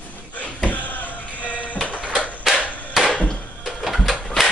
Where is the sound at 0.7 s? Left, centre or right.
Left.